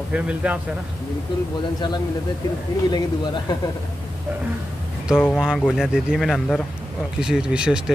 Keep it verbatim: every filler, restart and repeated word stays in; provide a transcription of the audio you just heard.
फिर मिलते हैं आपसे ना। बिल्कुल, भोजनशाला मिले थे, फिर फिर मिलेंगे दोबारा। तो वहाँ गोलियाँ दे दी मैंने अंदर किसी विशेष।